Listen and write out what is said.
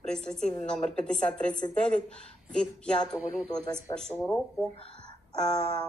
Реєстраційний номер 5039 від 5 лютого 2021 року.